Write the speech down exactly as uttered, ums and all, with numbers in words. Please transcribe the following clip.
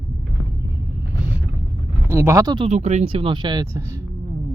Багато тут українців навчається?